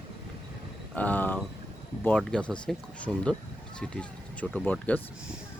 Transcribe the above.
বট গাছ আছে, খুব সুন্দর সিটির ছোট বট গাছ।